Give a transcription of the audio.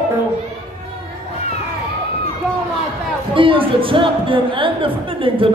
He is the champion and defending tonight.